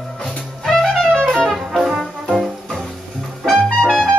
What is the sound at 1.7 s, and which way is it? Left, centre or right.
Music, centre.